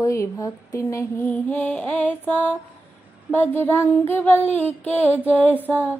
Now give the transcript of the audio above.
कोई भक्त नहीं है ऐसा बजरंग बली के जैसा।